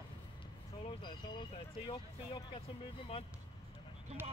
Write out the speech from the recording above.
Solo's there, Solo's there. Tee up, get some movement, man. Come on.